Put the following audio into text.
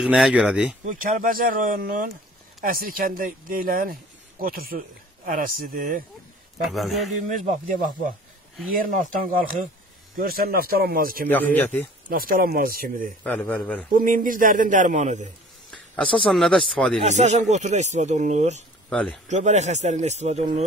Nəyə görədir? Bu Kəlbəcər rayonunun Əsri kəndi deyilən Qotursu ərazisidir. Bax, bu gördüyümüz, bax, bir də bax, bax. Bu yerin altdan qalxıb, görsən naftalan mazı kimidir. Yaxın gətir. Naftalan mazı kimidir. Bəli, bəli, bəli. Bu min bir dərdin dərmanıdır. Əsasən nədə istifadə edirik? Əsasən qoturda istifadə olunur. Bəli. Göbələk xəstəliyində istifadə olunur.